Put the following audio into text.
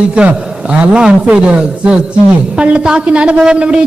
一个浪费的这经验。 பள்ளத்தாக்கின் அனுபவம் நம்முடைய.